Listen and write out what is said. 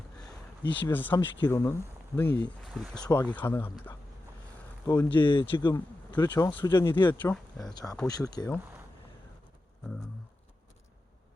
20에서 30kg는 능히 이렇게 수확이 가능합니다. 또 이제 지금 그렇죠, 수정이 되었죠. 예, 자, 보실게요.